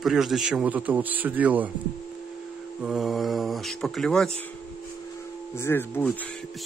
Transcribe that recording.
Прежде чем вот это вот все дело шпаклевать, здесь будет